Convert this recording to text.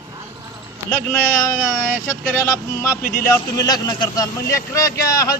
लग्न शेतकऱ्याला माफी दिल्यावर तुम्ही लग्न करताल, मग लेकरं.